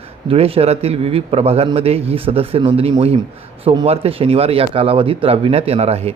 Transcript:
धुळे शहरातील विविध प्रभागांमध्ये ही सदस्य नोंदणी मोहीम सोमवार ते शनिवार या कालावधीत राबविण्यात येणार आहे.